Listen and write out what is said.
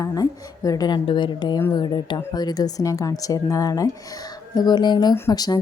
ഇവരുടെ രണ്ടുപേരുടെയും വീട് കേട്ടോ. അതൊരു ദിവസം ഞാൻ കാണിച്ചു തരുന്നതാണ്. അതുപോലെ ഞങ്ങൾ ഭക്ഷണം.